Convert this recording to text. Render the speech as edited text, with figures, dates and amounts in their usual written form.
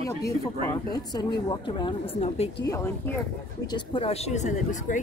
Beautiful carpets, and we walked around. It was no big deal. And here we just put our shoes in. It was great.